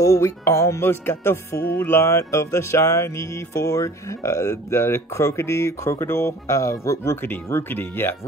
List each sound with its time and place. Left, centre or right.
0.0 s music: left
7.4 s speech: left